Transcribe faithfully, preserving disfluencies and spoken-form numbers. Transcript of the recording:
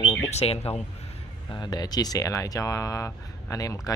búp sen không, à, để chia sẻ lại cho anh em một cây.